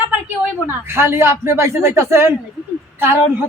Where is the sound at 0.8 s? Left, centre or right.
Right.